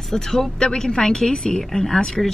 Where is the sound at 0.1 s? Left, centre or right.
Centre.